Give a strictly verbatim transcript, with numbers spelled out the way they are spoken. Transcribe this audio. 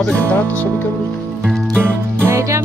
দাঁড়া তো ছবি কেমন। এটা।